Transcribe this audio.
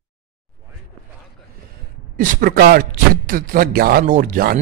इस प्रकार चित्त तथा ज्ञान और जानने।